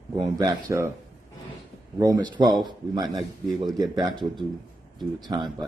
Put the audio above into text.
Going back to Romans 12, we might not be able to get back to it due to time, but.